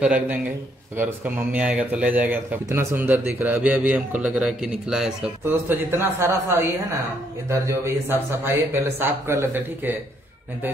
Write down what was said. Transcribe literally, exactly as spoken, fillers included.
रख देंगे, अगर उसका मम्मी आएगा तो ले जाएगा। तो इतना सुंदर दिख रहा है, अभी अभी हमको लग रहा है कि निकला है सब। तो दोस्तों जितना सारा सा ये है ना इधर जो भी साफ सफाई है पहले साफ कर लेते, ठीक है, नहीं तो।